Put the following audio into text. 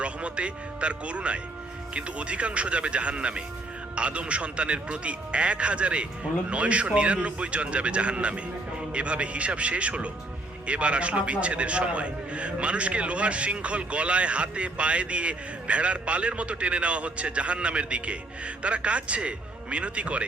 রহমতে, তার করুণায়, কিন্তু অধিকাংশ যাবে জাহান্নামে। আদম সন্তানের প্রতি 1000-এ 999 জন যাবে জাহান্নামে। এভাবে হিসাব শেষ হলো। এবার আসলো বিচ্ছেদের সময়। মানুষকে লোহার শৃঙ্খল গলায়, হাতে, পায়ে দিয়ে ভেড়ার পালের মতো টেনে নেওয়া হচ্ছে জাহান্নামের দিকে। তারা কাঁদছে, মিনতি করে।